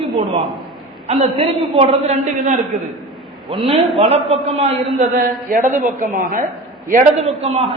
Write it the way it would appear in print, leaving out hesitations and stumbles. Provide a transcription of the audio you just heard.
போடுவாங்க. அந்த திருப்பி போடுறது ரெண்டு விதம் இருக்குது. ஒன்று, வலப்பக்கமாக இருந்ததை இடது பக்கமாக, இடது பக்கமாக.